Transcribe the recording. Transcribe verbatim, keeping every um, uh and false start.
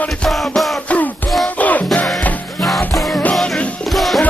Twenty-five mile crew. Uh.